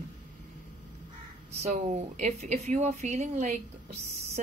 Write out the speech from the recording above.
So if you are feeling like